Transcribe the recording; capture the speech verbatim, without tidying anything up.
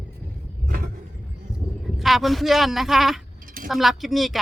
ค่ะเพื่อนๆนะคะสำหรับคลิปนี้ก